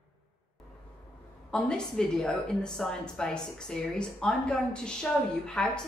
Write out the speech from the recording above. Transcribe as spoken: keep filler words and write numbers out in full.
On this video in the Science Basics series, I'm going to show you how to